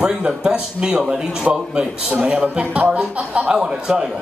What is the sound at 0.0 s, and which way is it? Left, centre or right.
A man's voice, centre.